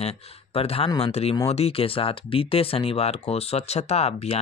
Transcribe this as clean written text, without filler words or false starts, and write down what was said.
प्रधानमंत्री मोदी के साथ बीते शनिवार को स्वच्छता अभियान।